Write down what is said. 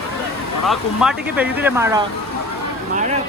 ആ കുമ്മാട്ടിക്ക് പെയ്തില്ലേ മഴ? മഴ.